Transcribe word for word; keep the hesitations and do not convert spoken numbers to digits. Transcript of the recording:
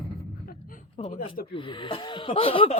I nastąpił wybuch.